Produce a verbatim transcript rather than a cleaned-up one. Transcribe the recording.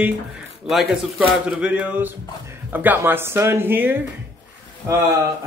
Like and subscribe to the videos. I've got my son here. Uh,